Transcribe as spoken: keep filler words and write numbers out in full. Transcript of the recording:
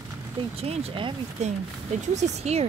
They change everything. The juice is here.